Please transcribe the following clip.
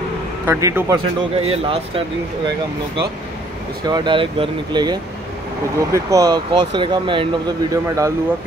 32% हो गया। ये लास्ट चार्जिंग रहेगा हम लोग का, इसके बाद डायरेक्ट घर निकलेंगे। तो जो भी कॉस्ट रहेगा मैं end of the video में डाल दूँगा।